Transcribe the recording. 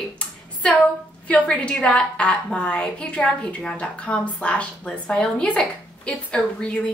So feel free to do that at my Patreon, patreon.com/lizviolamusic. It's a really